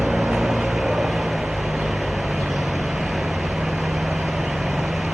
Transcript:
(no speech)